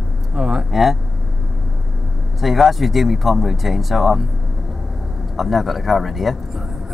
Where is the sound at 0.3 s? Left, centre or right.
Centre.